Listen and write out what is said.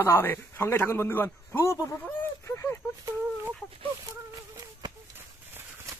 মজা হবে, সঙ্গে থাকুন বন্ধুগণ।